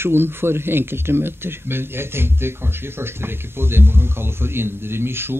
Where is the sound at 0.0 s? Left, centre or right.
Right.